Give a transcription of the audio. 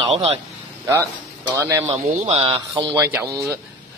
Nổ thôi. Đó, còn anh em mà muốn mà không quan trọng.